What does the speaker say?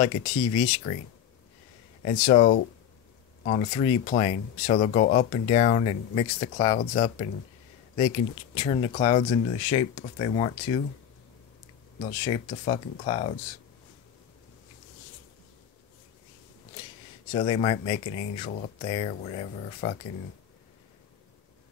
Like a TV screen. And so on a 3D plane, so they'll go up and down and mix the clouds up, and they can turn the clouds into the shape if they want to. They'll shape the fucking clouds. So they might make an angel up there or whatever, fucking.